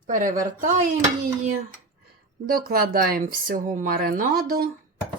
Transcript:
Перевертаємо її, докладаємо всього маринаду.